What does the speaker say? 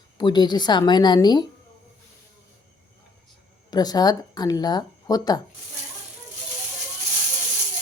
पूजेचे सामान आणि प्रसाद आणला होता.